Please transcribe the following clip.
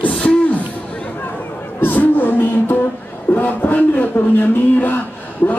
Steve, Steve ominto, gwakwanire korwa Nyamira.